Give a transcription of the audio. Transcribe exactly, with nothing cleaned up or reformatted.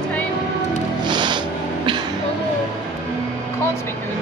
Can't speak good.